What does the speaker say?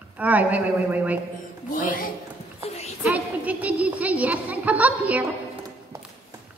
All right, wait, wait, wait, wait, wait. What? I predicted you'd say yes and come up here.